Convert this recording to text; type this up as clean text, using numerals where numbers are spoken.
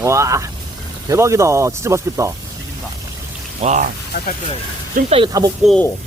와, 대박이다. 진짜 맛있겠다. 와, 팔팔 끓여요. 좀 이따 이거 다 먹고.